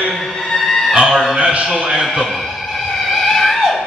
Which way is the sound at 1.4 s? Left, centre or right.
Right.